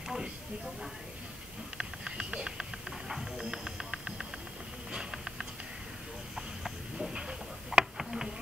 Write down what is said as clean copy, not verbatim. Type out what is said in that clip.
行こうか。